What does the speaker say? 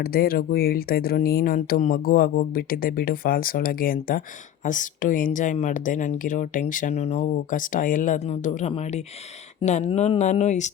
ಮಾಡಿದೆ. ರಘು ಹೇಳ್ತಾಯಿದ್ರು, ನೀನಂತೂ ಮಗುವಾಗಿ ಹೋಗ್ಬಿಟ್ಟಿದ್ದೆ ಬಿಡು ಫಾಲ್ಸ್ ಒಳಗೆ ಅಂತ. ಅಷ್ಟು ಎಂಜಾಯ್ ಮಾಡಿದೆ. ನನಗಿರೋ ಟೆನ್ಷನ್ನು, ನೋವು, ಕಷ್ಟ ಎಲ್ಲದನ್ನೂ ದೂರ ಮಾಡಿ ನಾನು ಇಷ್ಟ.